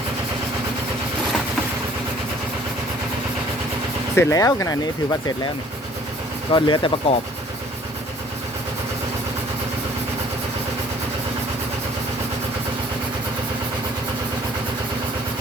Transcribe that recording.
เสร็จแล้วขนาดนี้ถือว่าเสร็จแล้วนี่ ก็เหลือแต่ประกอบ